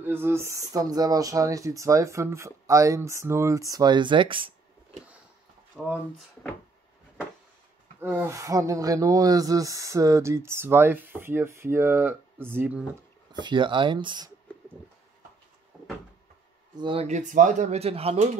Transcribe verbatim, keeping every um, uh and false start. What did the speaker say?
Ist es dann sehr wahrscheinlich die zwei fünf eins null zwei sechs. Und äh, von dem Renault ist es äh, die zwei vier vier sieben vier eins. So, dann geht's weiter mit den H null.